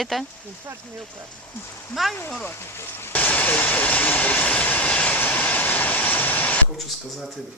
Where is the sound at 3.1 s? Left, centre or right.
Left.